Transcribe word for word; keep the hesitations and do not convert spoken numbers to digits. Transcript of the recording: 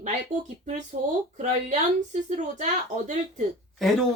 맑고 깊을 소 그럴련 스스로자 얻을 득. 애도.